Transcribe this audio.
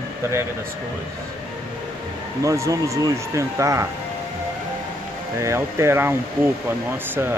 Entrega das coisas. Nós vamos hoje tentar alterar um pouco a nossa.